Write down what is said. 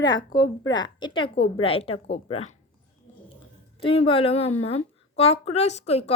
Cobra, এটা cobra, এটা cobra. তুমি বলো মাম্মাম, ককরোচ কই?